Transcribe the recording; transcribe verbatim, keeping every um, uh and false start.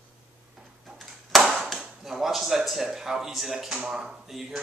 Now watch as I tip how easy that came on. You hear